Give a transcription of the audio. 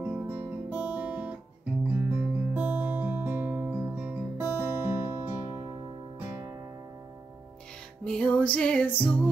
Meu Jesus.